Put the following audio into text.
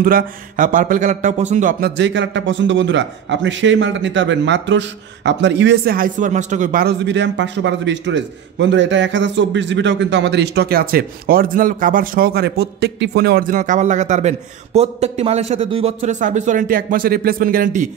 বন্ধুরা পার্পেল কালারটাও পছন্দ, আপনার যেই কালারটা পছন্দ বন্ধুরা আপনি সেই মালটা নিতে পারবেন। মাত্র আপনার USA high super master 12 GB RAM, 512 GB storage. বন্ধুরা এটা 1024 জিবিটাও কিন্তু আমাদের স্টকে আছে, অরিজিনাল কাভার সহকারে। প্রত্যেকটি ফোনে অরিজিনাল কাভার লাগাতে পারবেন। প্রত্যেকটি মালের সাথে 2 বছরের সার্ভিস ওয়ারেন্টি, 1 মাসের রিপ্লেসমেন্ট গ্যারান্টি।